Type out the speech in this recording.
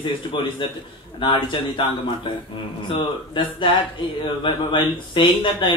Says to police that நான் அடிச்சா நீ தாங்க மாட்டேன். So does that, while saying that.